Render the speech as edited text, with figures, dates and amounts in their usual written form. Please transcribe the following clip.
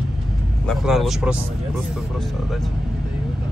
Нахуй надо, лучше просто отдать.